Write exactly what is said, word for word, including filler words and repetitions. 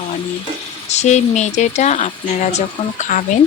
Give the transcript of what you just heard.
নিয়ে। সেই মেটেটা আপনারা যখন খাবেন।